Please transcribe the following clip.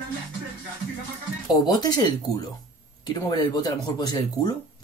O bote es el culo. Quiero mover el bote, a lo mejor puede ser el culo.